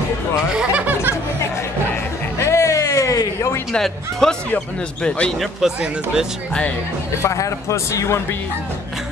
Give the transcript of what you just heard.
What? Hey, yo eating that pussy up in this bitch. Oh, eating your pussy in this bitch. Hey, if I had a pussy, you wouldn't be eating.